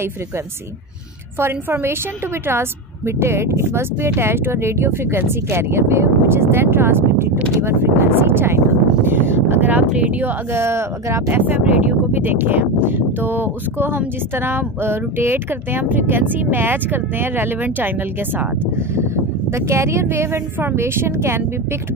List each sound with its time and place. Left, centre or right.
1.4 s speech: right
3.2 s speech: right
10.5 s speech: right
11.2 s speech: right
19.5 s speech: right